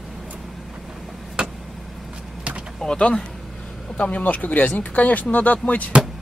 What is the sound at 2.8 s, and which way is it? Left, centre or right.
Speech, left.